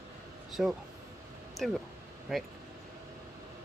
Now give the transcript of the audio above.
So there we go, right?